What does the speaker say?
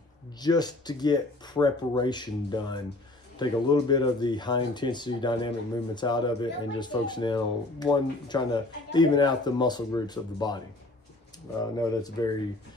Just to get preparation done. Take a little bit of the high intensity dynamic movements out of it and just focusing in on one, trying to even out the muscle groups of the body. I know that's very